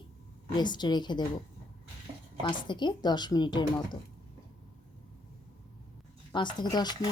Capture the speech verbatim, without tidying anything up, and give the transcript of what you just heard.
রেস্টে রেখে দেব পাঁচ থেকে দশ মিনিটের মতো। পাঁচ থেকে দশ মিনিট।